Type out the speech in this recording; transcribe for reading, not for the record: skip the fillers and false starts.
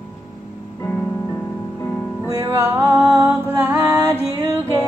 We're all glad you gave.